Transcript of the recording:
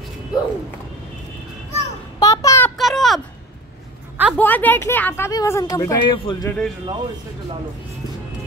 पापा आप करो अब, आप बहुत बैठ ले, आपका भी वजन कम। बेटा ये फुलझड़ी जलाओ, इससे जला लो।